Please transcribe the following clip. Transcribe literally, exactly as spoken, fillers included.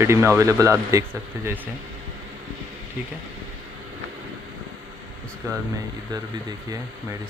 में अवेलेबल आप देख सकते हैं जैसे, ठीक है। उसके बाद में इधर भी देखिए मेडिसिन।